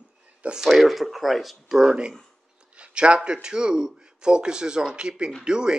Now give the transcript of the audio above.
The fire for Christ burning. Chapter 2 focuses on keeping doing.